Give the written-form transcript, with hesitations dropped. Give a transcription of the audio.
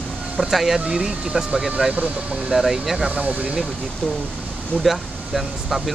Percaya diri kita sebagai driver untuk mengendarainya karena mobil ini begitu mudah dan stabil.